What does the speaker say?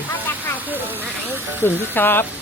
พ่อจะค่ะถึงไหม ถึงที่ครับ